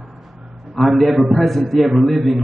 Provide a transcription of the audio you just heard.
I'm the ever-present, the ever-living.